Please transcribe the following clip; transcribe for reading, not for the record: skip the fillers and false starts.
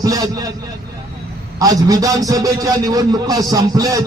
आज विधानसभेच्या निवडणुका संपल्या.